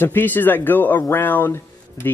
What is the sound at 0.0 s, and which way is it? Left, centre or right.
Speech, left.